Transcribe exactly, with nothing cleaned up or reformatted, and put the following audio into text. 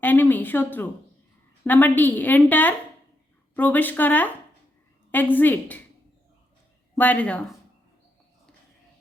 Enemy, শত্রু। Number D, enter, প্রবেশ করা। এক্সিট, বাইরে যাওয়া।